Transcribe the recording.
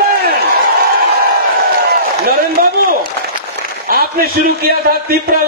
नरेंद्र बाबू, आपने शुरू किया था तिपरा।